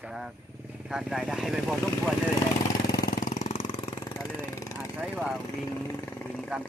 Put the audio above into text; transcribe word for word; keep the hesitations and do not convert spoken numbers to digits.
ก็ ขาดรายได้ไปพอสมควรเลยแหละ ก็เลยอาศัยว่าวิ่งวิ่งตาม